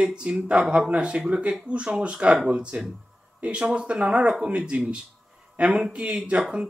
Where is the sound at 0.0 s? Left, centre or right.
Centre.